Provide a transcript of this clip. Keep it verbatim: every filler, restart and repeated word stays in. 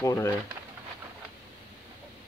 Corner there.